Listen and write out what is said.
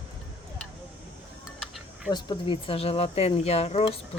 Ось подивіться, желатин я розпустила.